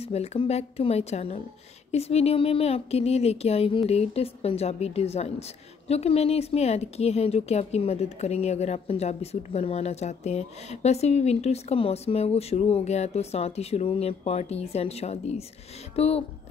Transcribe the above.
Welcome back to my channel. इस video में मैं आपके लिए लेके आई हूँ लेटेस्ट पंजाबी डिज़ाइंस जो कि मैंने इसमें ऐड किए हैं, जो कि आपकी मदद करेंगे अगर आप पंजाबी सूट बनवाना चाहते हैं। वैसे भी विंटर्स का मौसम है वो शुरू हो गया है, तो साथ ही शुरू हो गए पार्टीज़ एंड शादीज़। तो।